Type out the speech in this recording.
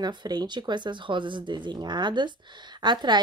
Na frente com essas rosas desenhadas. Atrás.